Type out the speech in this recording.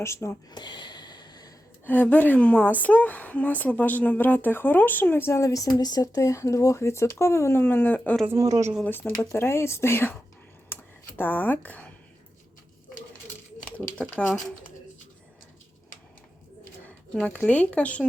Страшного. Беремо масло. Масло бажано брати хороше. Ми взяли 82%, воно в мене розморожувалось на батареї, стояло. Так. Тут така наклейка, що